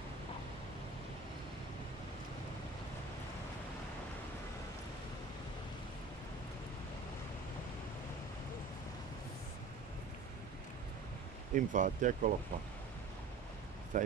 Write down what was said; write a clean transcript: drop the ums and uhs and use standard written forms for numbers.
Infatti, eccolo qua. Sta.